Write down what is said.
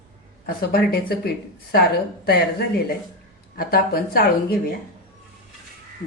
असं भरड्याचं पीठ सारं तयार झालेलं आहे. आता आपण चाळून घेऊया.